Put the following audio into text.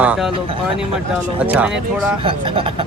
मत डालो, पानी मत डालो। अच्छा। मैंने थोड़ा।